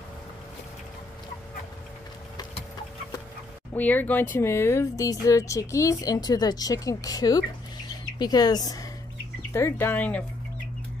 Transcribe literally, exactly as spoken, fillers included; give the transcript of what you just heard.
We are going to move these little chickies into the chicken coop because they're dying of.